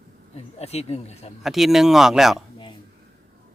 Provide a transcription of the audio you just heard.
อาทิตย์หนึ่งเลยครับ อาทิตย์หนึ่งงอกแล้ว แม่น